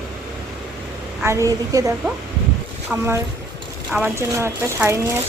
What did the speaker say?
আর এদিকে দেখো আমার জন্য একটা শাড়ি নিয়ে।